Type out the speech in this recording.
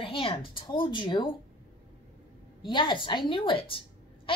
Hand. Told you. Yes, I knew it. I